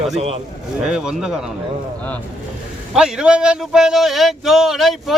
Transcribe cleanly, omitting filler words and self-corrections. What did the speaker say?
ఏ 100 కారం. 20,000 రూపాయలు. 1, 2, 2.5.